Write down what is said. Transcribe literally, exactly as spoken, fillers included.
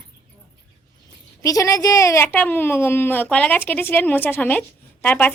পিছনে যে একটা কলা গাছ কেটেছিলেন মোচা সমেত, তার পাশে।